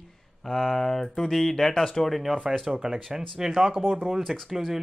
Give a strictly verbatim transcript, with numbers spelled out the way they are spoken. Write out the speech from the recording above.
uh, to the data stored in your Firestore collections. We'll talk about rules exclusively.